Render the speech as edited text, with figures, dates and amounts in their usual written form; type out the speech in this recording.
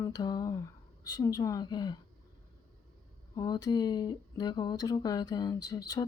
더 신중하게 내가 어디로 가야 되는지. 첫.